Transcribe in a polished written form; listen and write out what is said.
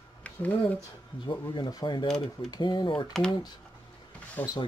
So that is what we're going to find out if we can or can't. Also, I